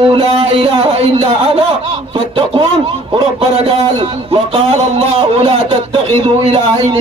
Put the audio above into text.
لا إله إلا أنا فاتقون. وربنا قال وقال الله لا تتخذوا إلهين.